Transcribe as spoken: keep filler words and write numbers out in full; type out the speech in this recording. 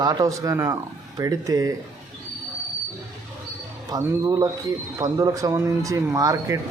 Slot house కానీ పెడితే పందులకి పందులకు సంబంధించి మార్కెట్.